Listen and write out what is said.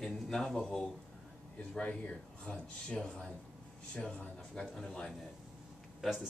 In Navajo is right here. Shighan, shighan. I forgot to underline that. That's the